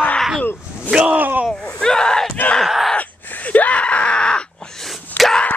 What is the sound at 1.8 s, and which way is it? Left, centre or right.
Speech, centre.